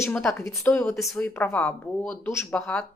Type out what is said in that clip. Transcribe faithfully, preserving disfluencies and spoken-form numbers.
Скажімо так, відстоювати свої права, бо дуже багато.